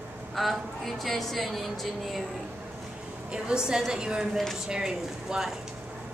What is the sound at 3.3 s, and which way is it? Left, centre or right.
A woman's voice, centre.